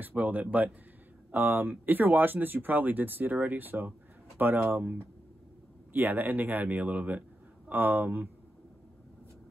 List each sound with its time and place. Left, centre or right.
0.0 s a man's voice: right